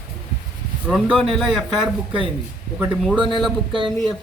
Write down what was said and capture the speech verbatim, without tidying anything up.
రెండో నెల FIR book అయింది ఒకటి, మూడో నెల బుక్ అయింది.